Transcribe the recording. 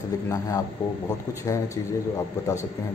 लिखना है आपको, बहुत कुछ है चीज़ें जो आप बता सकते हैं।